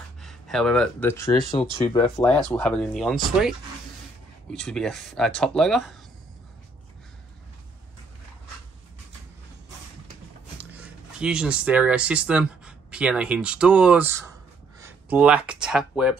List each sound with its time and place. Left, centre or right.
0.2 s speech: centre
2.5 s speech: centre
10.7 s speech: centre